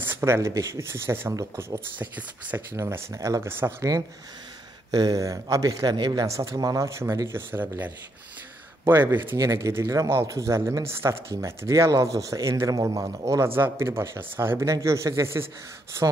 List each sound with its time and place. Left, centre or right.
0.0 s speech: right
2.7 s speech: right
4.9 s speech: right
5.9 s speech: right
6.2 s speech: right
7.3 s speech: right
8.8 s speech: right
9.4 s speech: right